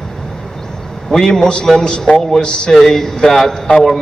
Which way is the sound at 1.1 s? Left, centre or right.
Centre.